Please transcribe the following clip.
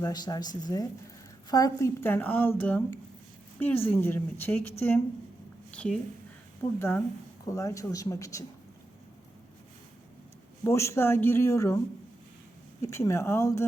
Arkadaşlar size farklı ipten aldım. Bir zincirimi çektim ki buradan kolay çalışmak için. Boşluğa giriyorum. İpimi aldım.